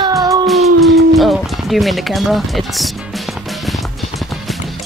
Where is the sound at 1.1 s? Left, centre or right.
Centre.